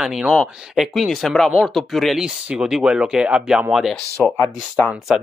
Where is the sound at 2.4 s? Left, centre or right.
Centre.